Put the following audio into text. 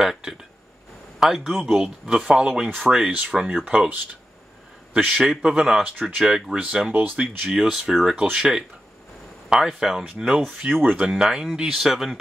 Expected. I googled the following phrase from your post. The shape of an ostrich egg resembles the geospherical shape. I found no fewer than 97